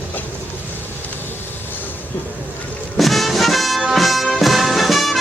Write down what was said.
(no speech)